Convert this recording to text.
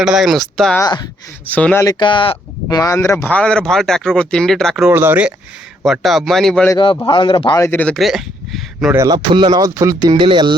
ಕರ್ನಾಟಕದಾಗ ನುಸ್ತಾ ಸೋನಾಲಿಕಾ ಅಂದ್ರೆ ಭಾಳ ಅಂದ್ರೆ ಭಾಳ ಟ್ರ್ಯಾಕ್ಟರ್ಗಳು, ತಿಂಡಿ ಟ್ರ್ಯಾಕ್ಟರ್ಗಳು ಅದಾವ್ರಿ. ಒಟ್ಟು ಅಭಿಮಾನಿ ಬಳಗ ಭಾಳ ಅಂದ್ರೆ ಭಾಳ ಐತ್ರಿ ಇದಕ್ಕೆ ರೀ. ನೋಡ್ರಿ, ಎಲ್ಲ ಫುಲ್ ನಾವು ಫುಲ್ ತಿಂಡಿಲಿ ಎಲ್ಲ.